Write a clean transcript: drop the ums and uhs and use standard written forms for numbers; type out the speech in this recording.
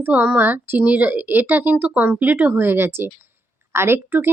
আমার চিনির এটা কিন্তু কমপ্লিটও হয়ে গেছে। আর একটু।